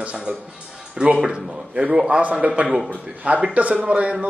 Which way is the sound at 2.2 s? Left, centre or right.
Right.